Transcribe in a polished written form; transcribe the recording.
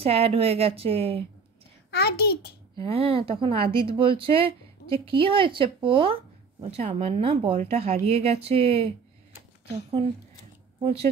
Sad হয়ে গেছে। আদিত। হ্যাঁ, তখন আদিত বলছে যে কি হয়েছে পো? বলছে আমার না বলটা হারিয়ে গেছে। তখন বলছে।